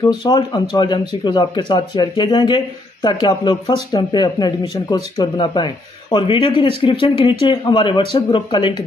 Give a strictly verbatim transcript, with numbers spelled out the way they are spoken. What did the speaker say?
Solve unsolved M C Qs आपके साथ share किए जाएंगे ताकि आप लोग फर्स्ट टाइम पे अपने एडमिशन को सिक्योर बना पाएँ। और वीडियो की डिस्क्रिप्शन के नीचे हमारे व्हाट्सएप ग्रुप का लिंक।